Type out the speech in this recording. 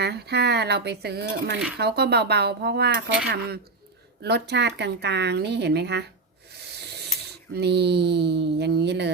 ถ้าเราไปซื้อมันเขาก็เบาๆ เพราะว่าเขาทำ รสชาติกลางๆ นี่เห็นไหมคะ นี่ อย่างนี้เลย